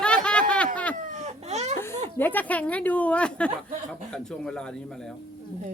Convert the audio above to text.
เดี๋ยวจะแข่งให้ดูอะ เขาผ่านช่วงเวลานี้มาแล้ว